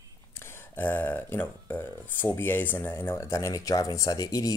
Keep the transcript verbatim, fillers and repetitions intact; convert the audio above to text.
uh, you know, uh, four B As and a, and a dynamic driver inside there. It